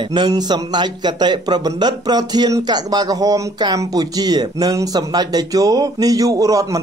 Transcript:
និងសម្ដេចកតិប្របណ្ឌិតប្រធានកាកបាទក្រហមកម្ពុជា និងសម្ដេចតេជោនាយករដ្ឋម